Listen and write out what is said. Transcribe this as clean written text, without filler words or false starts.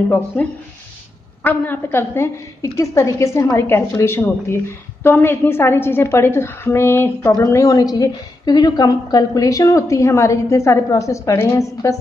Box में। अब हम यहाँ पे करते हैं कि किस तरीके से हमारी कैलकुलेशन होती है। तो हमने इतनी सारी चीज़ें पढ़ी तो हमें प्रॉब्लम नहीं होनी चाहिए, क्योंकि जो कैलकुलेशन होती है हमारे जितने सारे प्रोसेस पढ़े हैं बस।